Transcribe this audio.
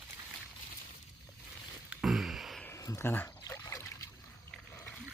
Kana.